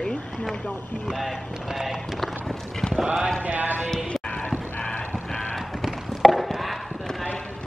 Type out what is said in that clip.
Now don't be. Leg, leg. Good, Gabby. Add, add, add. That's the nicest.